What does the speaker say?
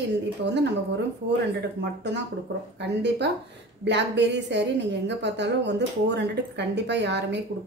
இப்போ வந்து நம்ம வெறும் 400க்கு மட்டும்தான் கொடுக்குறோம். கண்டிப்பாக பிளாக்பெர்ரி சேரீ நீங்கள் எங்கே பார்த்தாலும் வந்து 400க்கு கண்டிப்பாக யாருமே கொடுக்க.